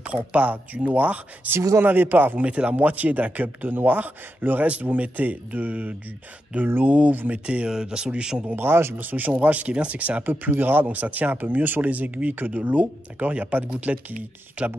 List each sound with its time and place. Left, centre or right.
0.0 s speech: right
1.5 s speech: right
2.4 s speech: right
2.7 s speech: right
7.4 s speech: right
8.5 s speech: right
9.0 s speech: right
10.2 s speech: right